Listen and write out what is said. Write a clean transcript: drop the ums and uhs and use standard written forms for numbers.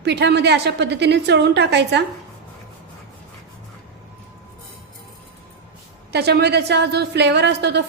पिठामध्ये अशा पद्धतीने चोळून टाकायचा, त्याच्यामुळे त्याचा जो फ्लेवर असतो तो.